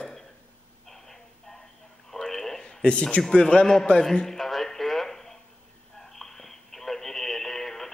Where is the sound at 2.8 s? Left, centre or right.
Left.